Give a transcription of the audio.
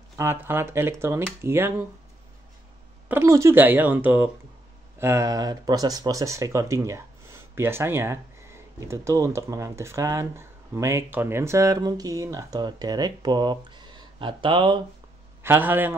Alat-alat elektronik yang perlu juga ya untuk proses-proses recording ya. Biasanya itu tuh untuk mengaktifkan mic condenser mungkin, atau direct box, atau hal-hal yang